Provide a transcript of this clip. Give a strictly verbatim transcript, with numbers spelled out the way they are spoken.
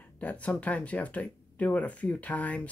that sometimes you have to do it a few times.